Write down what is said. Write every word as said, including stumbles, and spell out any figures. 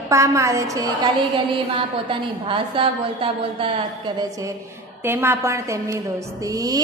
ગપ્પા મારે છે, ગલી ગલીમાં પોતાની ભાષા બોલતા બોલતા વાત કરે છે, તેમાં પણ તેમની દોસ્તી.